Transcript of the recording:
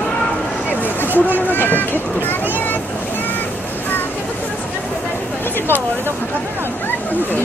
でも心の中でケット。手袋しなくて大丈夫。あれだから食べない。